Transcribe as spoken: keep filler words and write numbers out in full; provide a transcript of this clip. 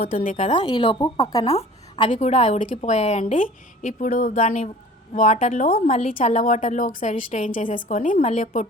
అవుతుంది కదా, ఈలోపు పక్కన అవి కూడా ఉడికిపోయాయండి. ఇప్పుడు దాన్ని వాటర్లో మళ్ళీ చల్ల వాటర్లో ఒకసారి స్ట్రెయిన్ చేసేసుకొని మళ్ళీ.